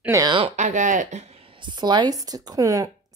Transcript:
Now I got sliced corn,